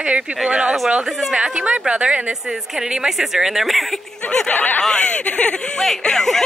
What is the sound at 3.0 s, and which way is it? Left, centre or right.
Speech, centre.